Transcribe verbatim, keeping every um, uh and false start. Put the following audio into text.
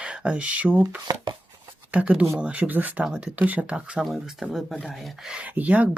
е, щоб так і думала, щоб заставити, точно так само і виста- випадає. Як.